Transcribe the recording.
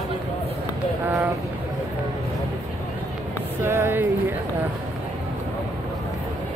So yeah.